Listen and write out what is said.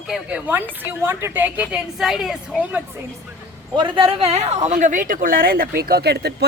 Okay. Once you want to take it inside his home, it seems. ஒரு தடவை அவங்க வீட்டுக்குள்ளார இந்த பீகாக் எடுத்துட்டு.